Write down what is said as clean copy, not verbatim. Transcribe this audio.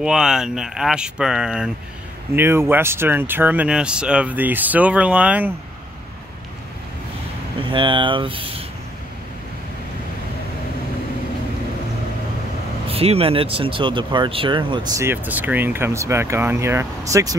1, Ashburn, new western terminus of the Silverline. We have a few minutes until departure. Let's see if the screen comes back on here. 6